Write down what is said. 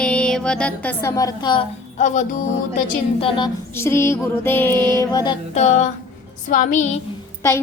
Datta Samarth. Avadhoot चिंतन श्री गुरुदेव दत्त. स्वामी.